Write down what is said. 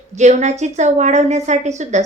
जेवणाची चव वाढवण्यासाठी सुद्धा.